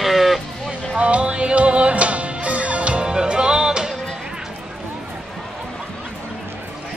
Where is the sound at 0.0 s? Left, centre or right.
Centre.